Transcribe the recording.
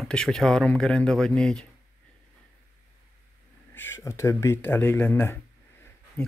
Ott is vagy három gerenda, vagy négy. És a többit elég lenne.